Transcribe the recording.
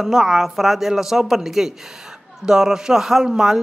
Nooca afraad ee lasoo bandhigay doorasho hal maalin.